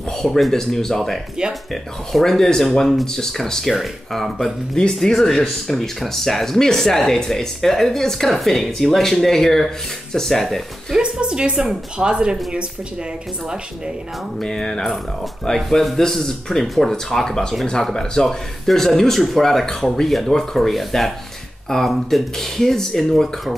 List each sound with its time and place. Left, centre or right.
0.2 s speech: centre
4.7 s speech: centre
10.4 s speech: centre
11.0 s a woman's voice: right
14.4 s speech: centre